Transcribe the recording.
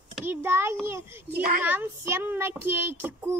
И дали нам всем наклейки.